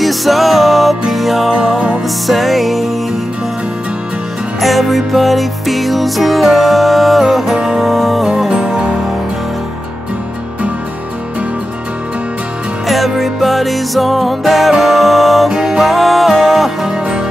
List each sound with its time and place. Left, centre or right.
0.0 s music: centre
4.6 s music: centre
12.8 s music: centre
15.5 s music: centre
15.8 s music: centre
16.9 s music: centre